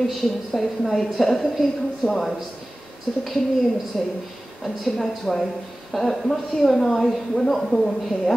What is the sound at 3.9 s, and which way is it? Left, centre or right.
A woman's voice, centre.